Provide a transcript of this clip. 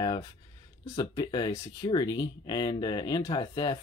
This is a security and anti-theft.